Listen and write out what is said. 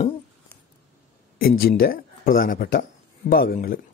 എൻജിന്റെ പ്രധാനപ്പെട്ട ഭാഗങ്ങൾ.